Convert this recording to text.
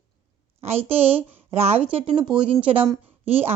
అయితే రావి చెట్టును పూజించడం ఈ